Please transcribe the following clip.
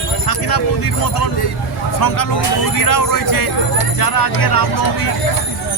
সাকিনা বৌদির মতন সংখ্যালঘু বৌদিরাও রয়েছে, যারা আজকে রামনবমী।